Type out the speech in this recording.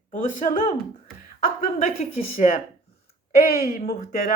Buluşalım. Aklımdaki kişi. Ey muhterem.